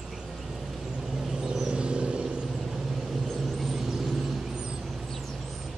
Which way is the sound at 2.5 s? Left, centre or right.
Centre.